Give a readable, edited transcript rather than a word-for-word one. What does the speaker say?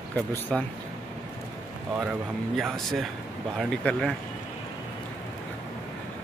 कब्रिस्तान। और अब हम यहाँ से बाहर निकल रहे हैं।